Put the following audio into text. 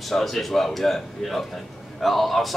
Himself as well, yeah. Yeah, okay. I'll